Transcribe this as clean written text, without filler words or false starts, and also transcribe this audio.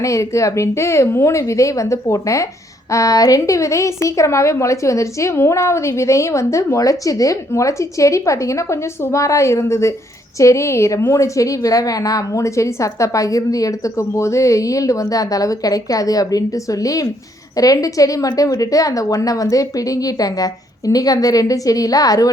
இருக்குது அப்படின்ட்டு 3 விதை வந்து போட்டேன். 2 விதை சீக்கிரமாகவே முளைச்சி வந்துருச்சு. 3வது விதையும் வந்து முளைச்சிது. முளைச்சி செடி பார்த்திங்கன்னா கொஞ்சம் சுமாராக இருந்தது. சரி 3 செடி விட வேணாம், 3 செடி சத்தை பகிர்ந்து எடுத்துக்கும் போது ஈல்டு வந்து அந்த அளவு கிடைக்காது அப்படின்ட்டு சொல்லி 2 செடி மட்டும் விட்டுட்டு அந்த ஒன்றை வந்து பிடுங்கிட்டேங்க. இன்றைக்கி அந்த 2 செடியில் அறுவடை.